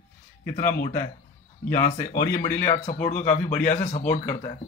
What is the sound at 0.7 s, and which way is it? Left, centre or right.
Speech, left.